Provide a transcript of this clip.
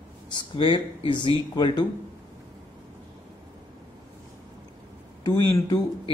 Square is equal to 2 into